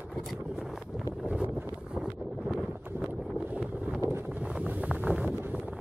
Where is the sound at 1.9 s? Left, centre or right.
Centre.